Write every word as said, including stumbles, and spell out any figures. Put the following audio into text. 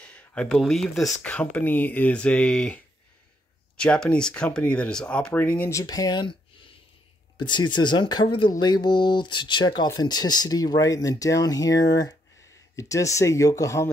I believe this company is a Japanese company that is operating in Japan. But see, it says uncover the label to check authenticity, right? And then down here, it does say Yokohama.